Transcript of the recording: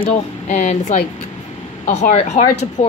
And it's like a hard to pour.